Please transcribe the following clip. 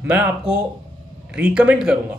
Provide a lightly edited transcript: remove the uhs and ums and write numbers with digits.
मैं आपको रिकमेंड करूंगा।